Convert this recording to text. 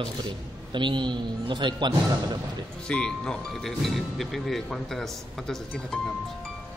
Construir. También no sabe cuántas camas se van a construir. Sí, no, depende de cuántas esquinas tengamos.